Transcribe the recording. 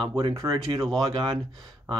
Would encourage you to log on.